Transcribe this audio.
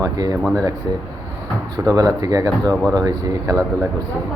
আমাকে মনে রাখছে। ছোটোবেলা থেকে একাত্র বড় হয়েছি, খেলাধুলা করছি।